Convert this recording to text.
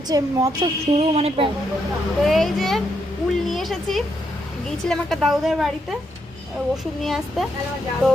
হচ্ছে মৎস্য শুরু মানে। তো এই যে কুল নিয়ে এসেছি, গিয়েছিলাম একটা দাউদের বাড়িতে ওষুধ নিয়ে আসতে। তো।